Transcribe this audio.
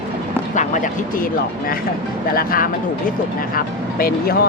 สั่งมาจากที่จีนหรอกนะ แต่ราคามันถูกที่สุดนะครับ เป็นยี่ห้อ